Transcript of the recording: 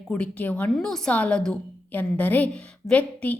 ಕುಡಿಕೆ ಹಣ್ಣು ಸಾಲದು ಎಂದರೆ ವ್ಯಕ್ತಿ.